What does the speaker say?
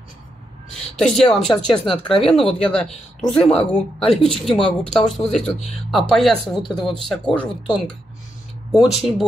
То есть я вам сейчас честно, откровенно, вот я, да, трусы могу, а лифчик не могу, потому что вот здесь вот опояса вот эта вот вся кожа вот тонкая, очень больно.